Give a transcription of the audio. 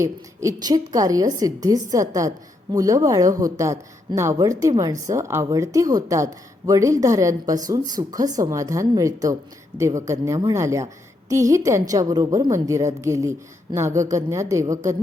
इच्छित कार्य सिद्धीस जातात, मुलं बाळं होतात, नावडती माणसं आवडती होतात, वडीलधाऱ्यांपासून सुख समाधान मिळतं, देवकन्या म्हणाल्या. तीही त्यांच्याबरोबर मंदिरात गेली. नागकन्या देवकन्या.